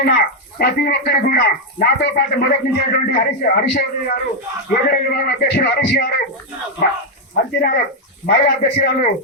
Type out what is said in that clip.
ప్రతి ఒక్కరు కూడా నాతో పాటు మొదటి నుంచి హరీష్ గారు, యువజన విభాగం అధ్యక్షుడు హరీష్ గారు, మంచిర్యాల మహిళా అధ్యక్షురాలు.